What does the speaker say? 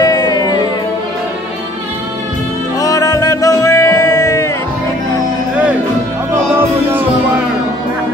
¡Órale, Louie! Hey, I'm a love.